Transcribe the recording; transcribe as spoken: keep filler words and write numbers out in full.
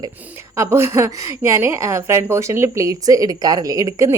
അപ്പോൾ ഞാൻ ഫ്രണ്ട് പോർഷനിൽ പ്ലീറ്റ്സ് എടുക്കാറില്ല, എടുക്കുന്നില്ല.